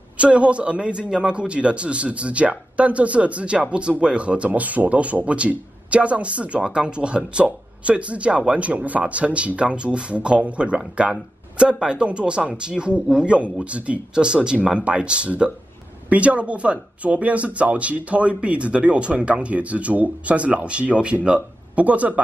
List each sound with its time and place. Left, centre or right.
0.2 s speech: right